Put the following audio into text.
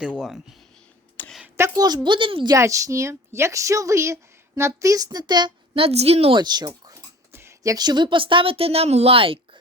Також будемо вдячні, якщо ви натиснете на дзвіночок, якщо ви поставите нам лайк.